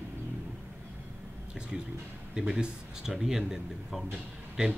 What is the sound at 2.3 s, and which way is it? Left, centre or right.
Speech, centre.